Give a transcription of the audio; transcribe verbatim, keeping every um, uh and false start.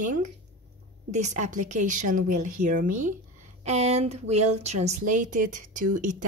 This application will hear me and will translate it to Italian.